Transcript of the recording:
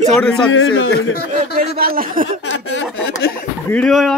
छोड्नु सकिसक्यो। भिडियो।